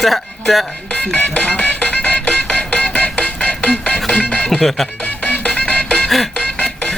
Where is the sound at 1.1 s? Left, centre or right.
Left.